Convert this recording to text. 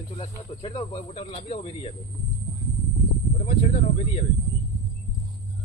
চলে আসবে তো, ছেড়ে দাও, ওটা লাভিয়ে দাও, বেরিয়ে যাবে। ওটা ছেড়ে দাও না, ও বেরিয়ে যাবে।